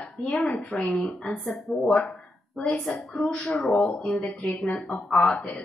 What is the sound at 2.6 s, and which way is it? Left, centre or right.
Speech, left.